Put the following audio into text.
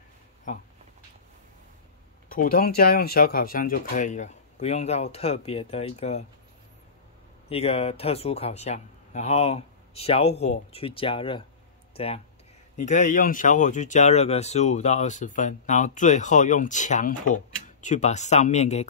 好，普通家用小烤箱就可以了，不用到特别的一个特殊烤箱。然后小火去加热，这样你可以用小火去加热个15到20分，然后最后用强火去把上面给。